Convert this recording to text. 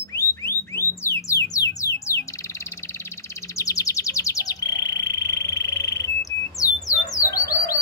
(no speech)